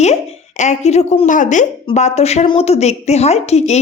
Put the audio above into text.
একই রকমভাবে বাতাসার মতো দেখতে হয়, ঠিক এই।